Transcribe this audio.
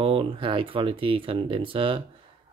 High quality condenser.